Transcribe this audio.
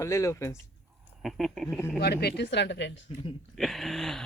పల్లెలో ఫ్రెండ్స్. వాడు పెట్టిస్తారంట ఫ్రెండ్స్.